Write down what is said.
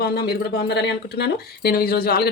బాగున్నా, మీరు కూడా బాగున్నారని అనుకుంటున్నాను. నేను ఈరోజు ఆలుగడ్డ.